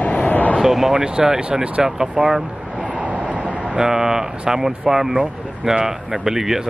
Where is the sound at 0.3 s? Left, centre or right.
Left.